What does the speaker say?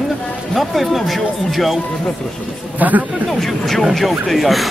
Na pewno wziął udział. Pan na pewno wziął udział w tej akcji.